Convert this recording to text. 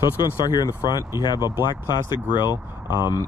So let's go and start here in the front. You have a black plastic grille.